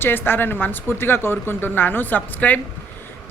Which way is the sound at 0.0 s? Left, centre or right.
Left.